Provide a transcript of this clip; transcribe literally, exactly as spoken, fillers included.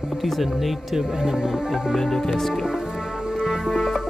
It is a native animal of Madagascar.